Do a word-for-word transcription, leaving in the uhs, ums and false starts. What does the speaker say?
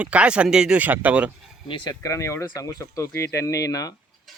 काय संदेश देऊ शकता बरं? मी शेतकऱ्यांना एवढं सांगू शकतो की त्यांनी ना.